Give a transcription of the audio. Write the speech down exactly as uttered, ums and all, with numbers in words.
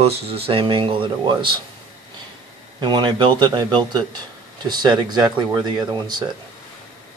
Close to the same angle that it was. And when I built it, I built it to set exactly where the other one set.